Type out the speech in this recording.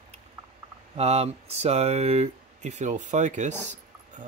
So if it'll focus,